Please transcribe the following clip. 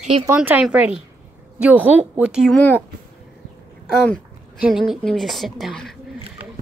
Hey, Funtime Freddy. Yo, ho, what do you want? Here, let me just sit down.